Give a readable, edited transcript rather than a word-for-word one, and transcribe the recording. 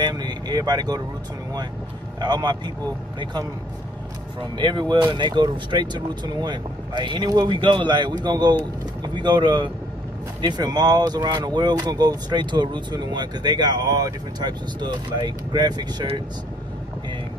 Family, everybody go to Rue21. Like, all my people, they come from everywhere and they go straight to Rue 21. Like anywhere we go, like we gonna go, if we go to different malls around the world, we're gonna go straight to a Rue 21 because they got all different types of stuff, like graphic shirts and